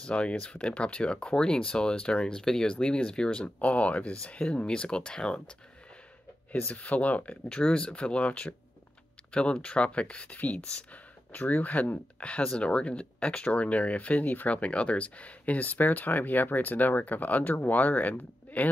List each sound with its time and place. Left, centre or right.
0.0 s speech: centre
6.5 s speech: left